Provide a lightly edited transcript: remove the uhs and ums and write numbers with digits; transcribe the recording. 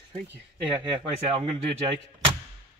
Thank you. Yeah, wait a second, I'm going to do it, Jake.